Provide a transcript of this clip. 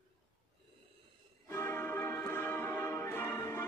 (no speech)